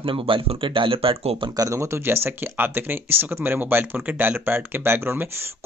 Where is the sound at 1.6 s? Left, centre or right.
Right.